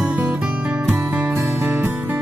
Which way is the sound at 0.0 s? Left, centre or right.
Right.